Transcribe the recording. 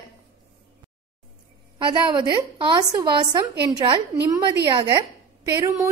அதாவது ஆசுவாசம் என்றால் நிம்மதியாக பெருமூ.